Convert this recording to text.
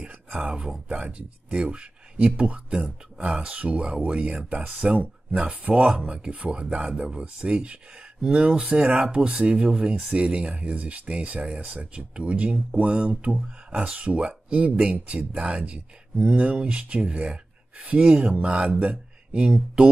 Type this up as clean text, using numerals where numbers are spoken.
À vontade de Deus e, portanto, à sua orientação na forma que for dada a vocês, não será possível vencerem a resistência a essa atitude enquanto a sua identidade não estiver firmada em